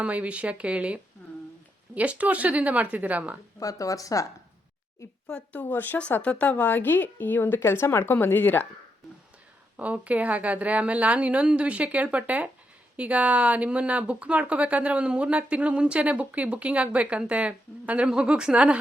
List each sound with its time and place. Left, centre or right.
0.0 s speech: right
2.0 s speech: right
3.6 s speech: left
5.5 s speech: left
5.7 s speech: left
6.2 s a woman's voice: left
9.7 s a woman's voice: right